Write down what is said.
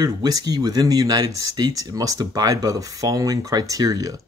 Whiskey within the United States, it must abide by the following criteria.